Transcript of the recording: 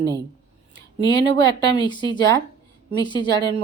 নেই। নিয়ে নেব একটা mixie jar. Mixie জারের।